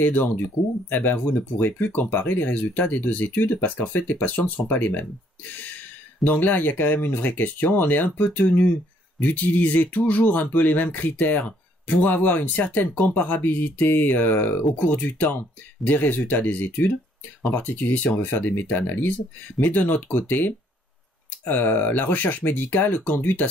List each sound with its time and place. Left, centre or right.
0.0 s speech: left